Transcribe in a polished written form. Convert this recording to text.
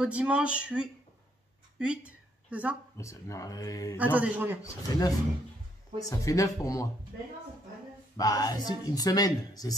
Au dimanche 8, c'est ça? Non, attendez, je reviens. Ça fait 9. Ça fait 9 pour moi. Ben non, ça fait pas 9. Bah, si, une semaine. C'est